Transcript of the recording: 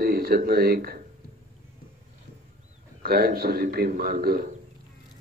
ह्याच्यातनं एक कायमस्वरूपी मार्ग.